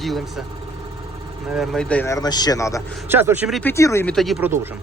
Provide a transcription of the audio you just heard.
Ділимося. Наверно, йде, наверно, ще треба. Зараз, в общем, репетируємо і тоді продовжимо.